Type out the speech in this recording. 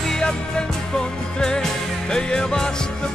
Día te encontré, te llevaste.